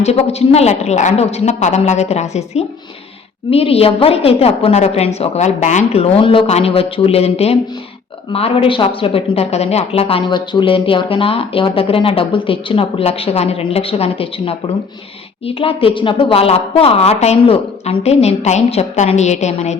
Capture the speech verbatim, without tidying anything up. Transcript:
చెప్పి ఒక చిన్న లెటర్, అంటే ఒక చిన్న పదం లాగా అయితే రాసేసి, మీరు ఎవరికైతే అప్పు ఉన్నారో ఫ్రెండ్స్, ఒకవేళ బ్యాంక్ లోన్లో కానివ్వచ్చు, లేదంటే మార్వాడి షాప్స్లో పెట్టుంటారు కదండి అట్లా కానివ్వచ్చు, లేదంటే ఎవరికైనా ఎవరి దగ్గరైనా డబ్బులు తెచ్చినప్పుడు లక్ష కానీ రెండు లక్షలు కానీ తెచ్చినప్పుడు, ఇట్లా తెచ్చినప్పుడు వాళ్ళ అప్పు ఆ టైంలో, అంటే నేను టైం చెప్తానండి ఏ టైం అనేది.